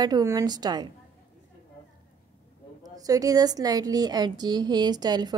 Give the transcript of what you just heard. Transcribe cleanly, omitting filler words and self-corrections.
Woman style. So it is a slightly edgy hairstyle for